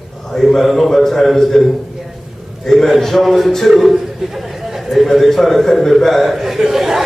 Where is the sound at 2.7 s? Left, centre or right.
Centre.